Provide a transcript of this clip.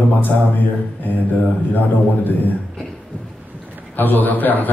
My time here, and I don't want it to end. 他说他非常。